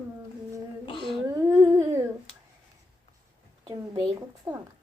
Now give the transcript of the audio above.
좀 외국 사람 같아.